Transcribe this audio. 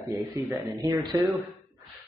The AC vent in here too.